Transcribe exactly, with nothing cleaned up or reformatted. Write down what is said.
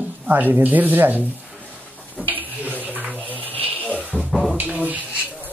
आ जाइए, धीरे धीरे आ जाइए।